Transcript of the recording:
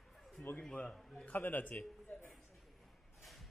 뭐긴 뭐야. 카메라지.